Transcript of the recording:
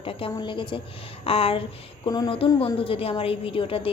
কেমন লেগেছে। আর কোনো নতুন বন্ধু যদি আমার এই ভিডিওটা